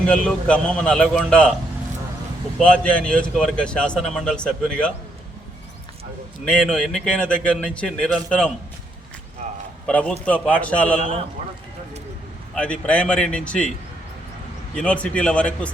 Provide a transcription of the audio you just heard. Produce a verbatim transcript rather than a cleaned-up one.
వరంగల్లు, ఖమ్మం, నల్లగొండ ఉపాధ్యాయ నియోజకవర్గ శాసన మండలి సభ్యునిగా నేను ఎన్నికైన దగ్గర నుంచి నిరంతరం ప్రభుత్వ పాఠశాలలను, అది ప్రైమరీ నుంచి యూనివర్సిటీల వరకు.